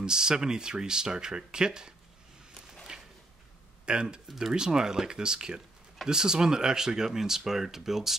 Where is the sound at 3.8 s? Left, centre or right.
Centre.